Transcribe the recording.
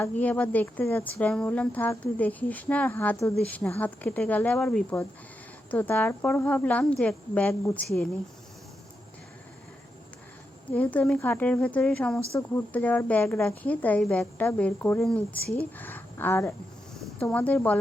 লাগিয়ে আবার দেখতে যাচ্ছিল। আমি বললাম থাক, তুই দেখিস না আর হাতও দিস না, হাত কেটে গেলে আবার বিপদ। তো তারপর ভাবলাম যে এক ব্যাগ গুছিয়ে নিই। যেহেতু আমি খাটের ভেতরেই সমস্ত ঘুরতে যাওয়ার ব্যাগ রাখি, তাই ব্যাগটা বের করে নিচ্ছি। আর তোমাদের বলা।